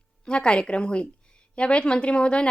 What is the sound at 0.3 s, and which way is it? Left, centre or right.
A woman's voice, left.